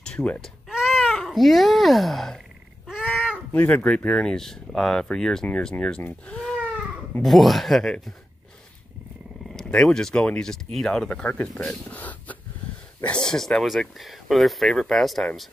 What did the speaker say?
to it. Yeah. We've had Great Pyrenees for years and years and years, and what? They would just go and just eat out of the carcass pit. That was like one of their favorite pastimes.